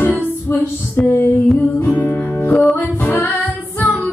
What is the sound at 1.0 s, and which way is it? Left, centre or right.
Music, left.